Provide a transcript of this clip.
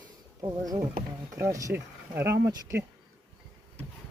Положу кращі рамочки.